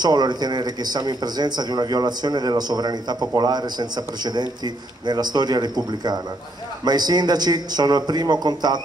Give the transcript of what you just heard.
Solo ritenere che siamo in presenza di una violazione della sovranità popolare senza precedenti nella storia repubblicana, ma i sindaci sono il primo contatto.